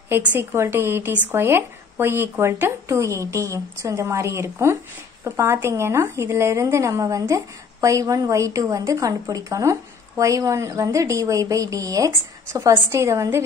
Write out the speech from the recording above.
X equal to 80 square, y equal to 280. So இந்த மாதிரி இருக்கும். இப்போ பார்த்தீங்கன்னா இதிலிருந்து நம்ம வந்து y1 y2 வந்து கண்டுபிடிக்கணும். Y1 வந்து dy by dx. So first இதை வந்து